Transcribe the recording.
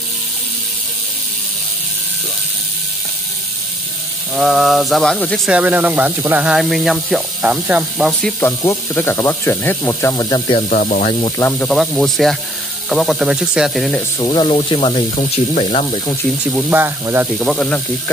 Giá bán của chiếc xe bên em đang bán chỉ có là 25 triệu 800, bao ship toàn quốc cho tất cả các bác, chuyển hết 100% tiền và bảo hành 1 năm cho các bác mua xe. Các bác quan tâm đến chiếc xe thì liên hệ số Zalo trên màn hình 0975 709 943. Ngoài ra thì các bác ấn đăng ký kênh.